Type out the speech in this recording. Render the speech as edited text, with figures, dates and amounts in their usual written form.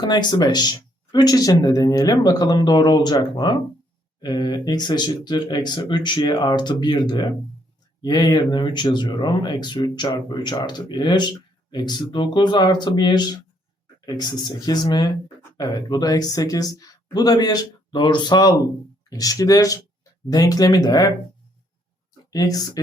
Bakın eksi 5. 3 için de deneyelim. Bakalım doğru olacak mı? X eşittir eksi 3y artı 1'di. Y yerine 3 yazıyorum. Eksi 3 çarpı 3 artı 1. Eksi 9 artı 1. Eksi 8 mi? Evet, bu da eksi 8. Bu da bir doğrusal ilişkidir. Denklemi de x.